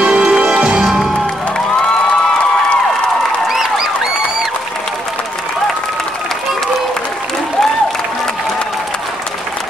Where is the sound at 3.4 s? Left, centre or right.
Centre.